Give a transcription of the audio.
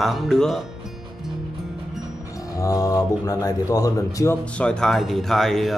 8 đứa. Bụng lần này thì to hơn lần trước. Soi thai thì thai.